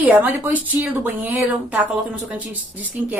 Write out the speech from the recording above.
Mas depois tira do banheiro, tá? Coloca no seu cantinho de skincare.